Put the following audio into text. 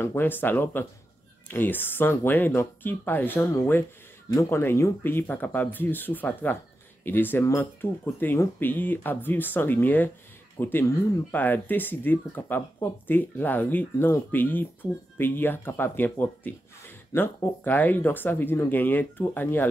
Sangwen, salòp e sangwen, donk ki pa janm wè, nou konnen yon peyi pa kapab viv sou fatra. E dezyèmman tou, kote yon peyi ap viv san limyè, kote moun pa deside pou kapab pwòpte lari nan yon peyi pou peyi a kapab gen pwòpte. Nan Okay, donk sa vle di nou genyen tou Anie.